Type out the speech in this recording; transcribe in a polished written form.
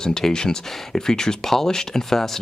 Presentations. It features polished and faceted.